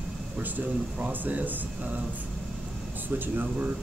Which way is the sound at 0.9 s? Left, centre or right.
Right.